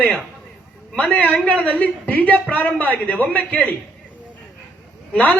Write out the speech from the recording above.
ಮನೆಯ ಅಂಗಳದಲ್ಲಿ ಡಿಜೆ ಪ್ರಾರಂಭ ಆಗಿದೆ. ಒಮ್ಮೆ ಕೇಳಿ. ನಾನು.